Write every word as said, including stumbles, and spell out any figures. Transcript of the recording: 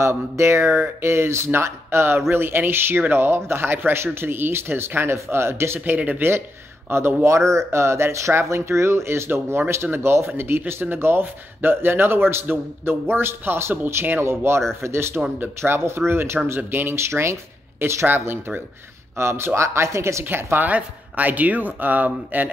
Um, there is not uh, really any shear at all. The high pressure to the east has kind of uh, dissipated a bit. Uh, the water uh, that it's traveling through is the warmest in the Gulf and the deepest in the Gulf. The, in other words, the, the worst possible channel of water for this storm to travel through in terms of gaining strength, it's traveling through. Um, so I, I think it's a Cat five. I do. Um, and,